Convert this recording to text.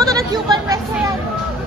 To the Cuban restaurant.